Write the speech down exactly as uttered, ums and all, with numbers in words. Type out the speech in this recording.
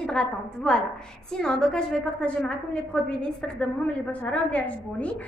Hydratante, voilà. Sinon دوكا je vais partager معكم les produits اللي نستخدمهم للبشره واللي عجبوني.